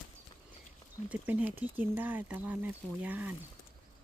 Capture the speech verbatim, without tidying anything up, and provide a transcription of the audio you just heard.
มันจะเป็นเห็ดที่กินได้แต่ว่าแม่ปูย่าน